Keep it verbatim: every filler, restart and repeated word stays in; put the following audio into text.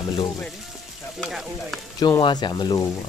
မလိုဘူးကျွန်းဝါစရာမလိုဘူး။